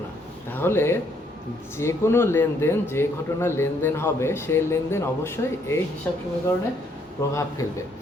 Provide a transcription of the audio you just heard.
তাহলে যে কোনো লেনদেন, যে ঘটনা লেনদেন হবে, সেই লেনদেন অবশ্যই এই হিসাব সমীকরণে প্রভাব ফেলবে।